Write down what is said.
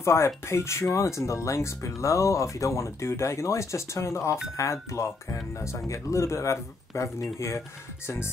Via Patreon, it's in the links below. Or if you don't want to do that, you can always just turn off AdBlock, and so I can get a little bit of ad revenue here, since